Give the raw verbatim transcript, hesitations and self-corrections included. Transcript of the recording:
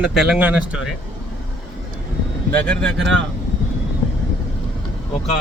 Telangana story. దగ్గర దగ్గర ఒక.